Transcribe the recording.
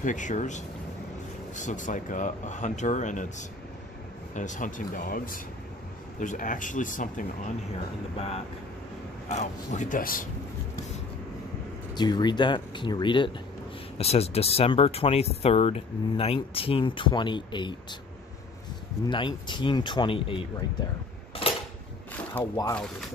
Pictures. This looks like a hunter and his hunting dogs. There's actually something on here in the back. Oh, look at this. Do you read that? Can you read it? It says December 23rd, 1928. 1928 right there. How wild is that?